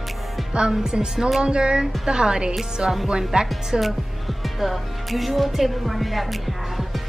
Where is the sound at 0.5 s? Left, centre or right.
Right.